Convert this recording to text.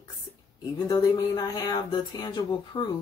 Even though they may not have the tangible proof.